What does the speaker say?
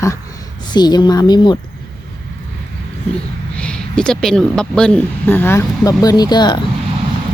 สียังมาไม่หมด นี่จะเป็น Bubble นะคะ Bubble นี่ก็